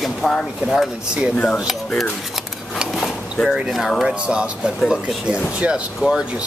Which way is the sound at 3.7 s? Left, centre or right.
Centre.